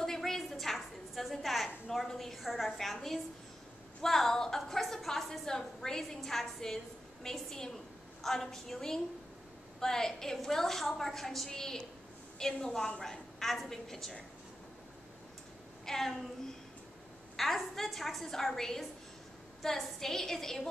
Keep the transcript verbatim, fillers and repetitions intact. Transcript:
They raise the taxes. Doesn't that normally hurt our families? Well, of course, the process of raising taxes may seem unappealing, but it will help our country in the long run as a big picture. And as the taxes are raised, the state is able